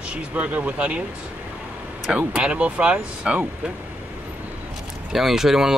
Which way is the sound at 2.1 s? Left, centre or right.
Right.